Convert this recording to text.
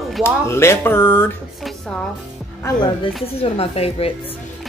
Waffle. Leopard. It's so soft. I love this. This is one of my favorites.